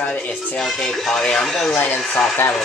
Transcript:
It's Tailgate Party. I'm gonna let in soft animal.